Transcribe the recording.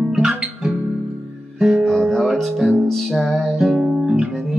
Although it's been said many